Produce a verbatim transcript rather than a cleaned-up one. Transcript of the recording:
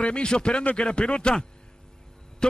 Remiso esperando que la pelota.